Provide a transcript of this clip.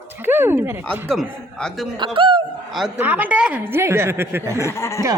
அக்கம் அக்கம் அக்கம். ஆமாண்டே. ஜெய்.